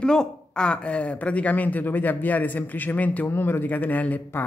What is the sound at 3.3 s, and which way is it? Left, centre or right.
A man's voice, left.